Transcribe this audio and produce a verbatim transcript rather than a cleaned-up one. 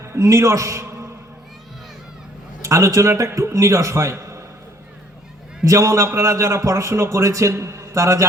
নিরস, আলোচনাটা একটু নিরস হয়। যেমন আপনারা যারা পড়াশুনো করেছেন তারা।